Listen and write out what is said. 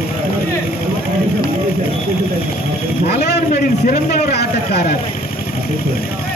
மலையான்மேடின் சிறந்த ஒரு ஆட்டக்காரர்.